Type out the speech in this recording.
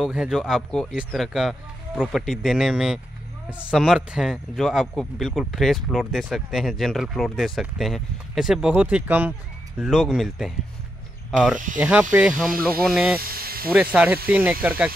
लोग हैं जो आपको इस तरह का प्रॉपर्टी देने में समर्थ हैं, जो आपको बिल्कुल फ्रेश प्लॉट दे सकते हैं, जनरल प्लॉट दे सकते हैं। ऐसे बहुत ही कम लोग मिलते हैं। और यहाँ पे हम लोगों ने पूरे 3.5 एकड़ का।